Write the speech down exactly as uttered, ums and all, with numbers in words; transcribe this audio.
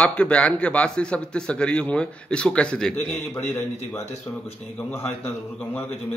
आपके बयान के बाद से सब इतने सक्रिय हुए, इसको कैसे देखते हैं? देखिए, ये बड़ी राजनीतिक बात है, इस पर मैं कुछ नहीं कहूँगा। हाँ, इतना जरूर कहूँगा कि जो।